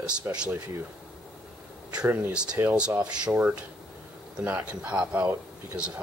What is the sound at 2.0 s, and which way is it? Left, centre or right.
Speech, centre.